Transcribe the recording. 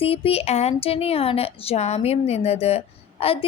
CP ആന്റണിയാണ് ജാമ്യം നിന്നത്.